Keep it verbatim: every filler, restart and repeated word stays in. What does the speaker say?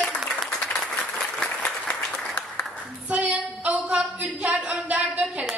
Sayın Avukat Ülker Önder Döker'e.